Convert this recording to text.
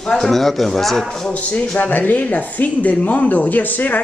Camminata in vaset. Rosé, varda, l'è la fin del mondo. Ieri sera.